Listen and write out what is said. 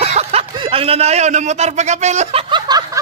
Ang nanayaw na motor pagkapil.